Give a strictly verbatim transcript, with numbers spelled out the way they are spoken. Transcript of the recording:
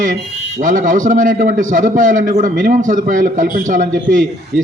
వాళ్ళకు అవసరమైనటువంటి సదుపాయాలన్నీ కూడా మినిమం సదుపాయాలు కల్పించాలని చెప్పి ఈ.